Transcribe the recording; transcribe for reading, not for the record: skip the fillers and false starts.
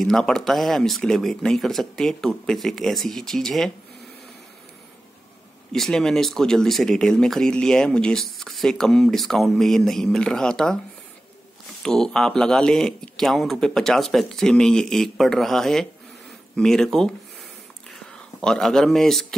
खरीदना पड़ता है, हम इसके लिए वेट नहीं कर सकते। टूथपेस्ट एक ऐसी ही चीज़ है, इसलिए मैंने इसको जल्दी से रिटेल में ख़रीद लिया है। मुझे इससे कम डिस्काउंट में ये नहीं मिल रहा था। तो आप लगा लें 51 रुपये 50 पैसे में ये एक पड़ रहा है मेरे को। और अगर मैं इसके